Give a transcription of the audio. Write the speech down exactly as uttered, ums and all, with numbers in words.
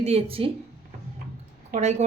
দিয়েছি কড়াই।